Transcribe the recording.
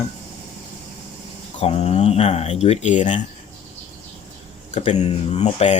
ของUSA นะ ก็เป็นหม้อแปล